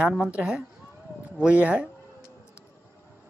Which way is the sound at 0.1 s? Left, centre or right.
Centre.